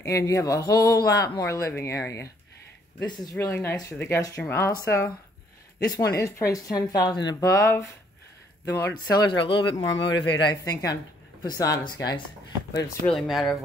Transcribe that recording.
And you have a whole lot more living area. This is really nice for the guest room also. This one is priced $10,000 above. The sellers are a little bit more motivated, I think, on Posadas, guys. But it's really a matter of